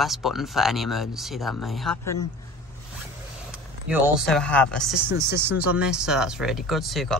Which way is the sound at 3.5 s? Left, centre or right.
Centre.